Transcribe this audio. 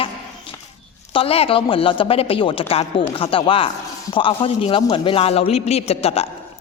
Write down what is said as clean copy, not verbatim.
ตอนแรกเราเหมือนเราจะไม่ได้ประโยชน์จากการปลูกเขาแต่ว่าพอเอาเข้าจริงๆแล้วเหมือนเวลาเรารีบๆจัดๆอะ